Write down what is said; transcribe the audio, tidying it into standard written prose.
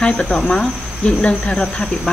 ហើយបន្ទាប់មកយើងដឹងថារដ្ឋាភិបាល។